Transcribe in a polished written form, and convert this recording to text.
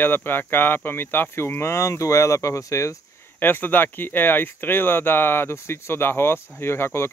Ela pra cá, pra mim tá filmando ela pra vocês. Essa daqui é a estrela do sítio Sou da Roça. Eu já coloquei.